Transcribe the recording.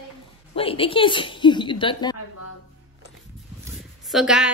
Wait, they can't see you. You duck now. I love. So guys.